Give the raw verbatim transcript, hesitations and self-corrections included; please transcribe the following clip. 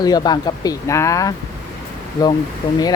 เรือบางกะปินะ ลงตรงนี้